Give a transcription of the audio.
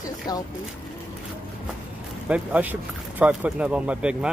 Just healthy. Maybe I should try putting that on my Big Mac.